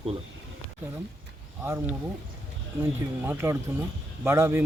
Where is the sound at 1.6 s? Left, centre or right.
Centre.